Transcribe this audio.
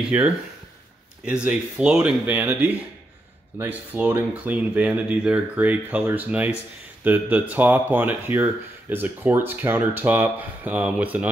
Here is a floating vanity. A nice floating clean vanity there, gray color's nice. The top on it here is a quartz countertop with an